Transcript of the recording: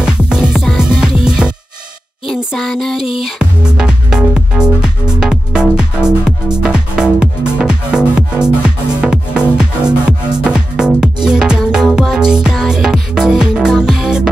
Insanity, insanity. You don't know what you started, didn't come here to